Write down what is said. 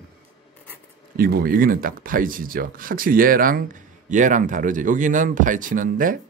이 부분 여기는 딱 파헤치죠. 확실히 얘랑 얘랑 다르죠. 여기는 파헤치는데.